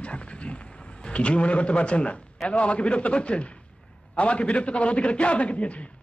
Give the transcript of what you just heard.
কিছুই মনে করতে পারছেন না? কেন আমাকে বিরক্ত করছেন? আমাকে বিরক্ত করার অধিকার কে আপনাকে দিয়েছে?